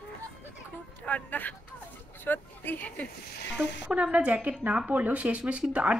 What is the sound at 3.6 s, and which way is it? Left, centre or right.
A woman's voice, right.